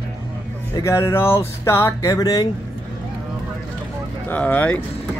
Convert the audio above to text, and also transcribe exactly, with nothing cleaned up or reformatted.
They got it all stocked, everything. All right.